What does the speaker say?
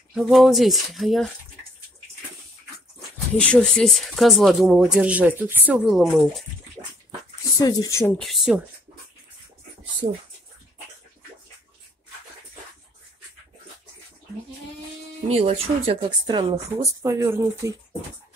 Обалдеть. А я еще здесь козла думала держать. Тут все выломают. Все, девчонки, все. Все. Мила, что у тебя как странно хвост повернутый?